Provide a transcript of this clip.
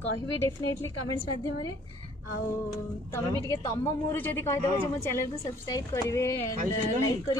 କହିବେ definitely comments ମାଧ୍ୟମରେ। ଆଉ ତମେ ବି ଟିକେ ତମ ମୁହଁରୁ ଯଦି କହିଦେବ ଯେ ମୋ ଚ୍ୟାନେଲକୁ ସବସ୍କ୍ରାଇବ୍ କରିବେ ଆଣ୍ଡ ଲାଇକ୍ କରିବେ।